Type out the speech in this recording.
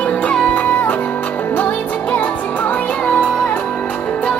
모인 즉까지 보여.